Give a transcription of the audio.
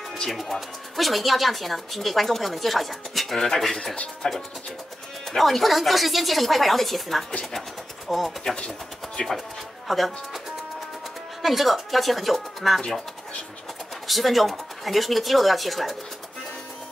切木瓜。为什么一定要这样切呢？请给观众朋友们介绍一下。泰国就是这样切，泰国就是这么切。哦，你不能就是先切成一块一块，然后再切丝吗？不行，这样。哦。这样切是最快的方式。好的。那你这个要切很久吗？不要10分钟。 10分钟，感觉是那个肌肉都要切出来了。